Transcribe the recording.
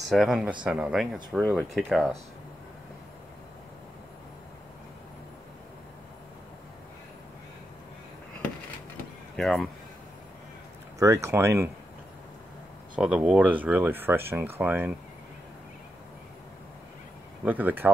7%, I think. It's really kick-ass. Yeah, very clean. It's like the water's really fresh and clean. Look at the colour.